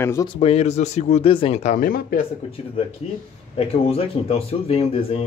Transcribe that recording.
Nos outros banheiros eu sigo o desenho, tá? A mesma peça que eu tiro daqui é que eu uso aqui. Então se eu venho um desenho